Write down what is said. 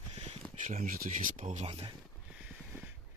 Myślałem, że coś jest spałowane.